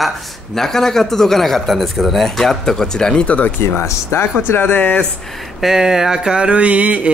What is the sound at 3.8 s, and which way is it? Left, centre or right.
Speech, left.